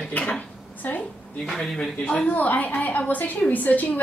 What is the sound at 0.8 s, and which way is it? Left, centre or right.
Speech, left.